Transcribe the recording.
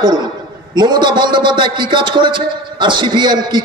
করুন, মমতা বন্দ্যোপাধ্যায় কি কাজ করেছে আর সিপিএম কি।